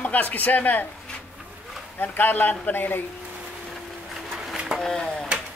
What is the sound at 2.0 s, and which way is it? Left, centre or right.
A man's voice, left.